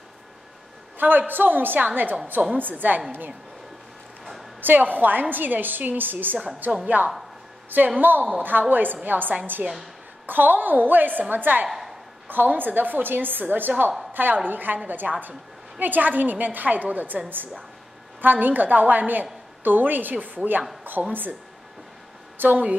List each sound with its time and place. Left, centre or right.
0.9 s a woman's voice: right
4.6 s a woman's voice: right
8.0 s a woman's voice: right
18.2 s a woman's voice: right
22.4 s a woman's voice: right